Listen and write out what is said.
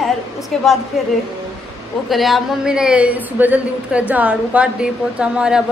और उसके बाद फिर वो करया, मम्मी ने सुबह जल्दी उठकर झाड़ू काढ़ी, पोछा मारा।